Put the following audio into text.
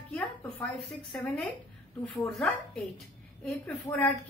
किया तो 5 6 7 8, 2 4 are 8, 8 पे 4 ऐड।